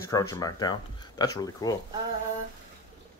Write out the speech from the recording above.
He's crouching back down. That's really cool.